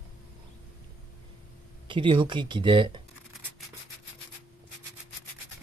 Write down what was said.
霧吹き器で。